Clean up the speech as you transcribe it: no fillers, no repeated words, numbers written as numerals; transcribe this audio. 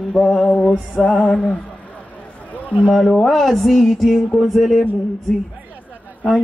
Osana malo aziti nkonzele mudzi.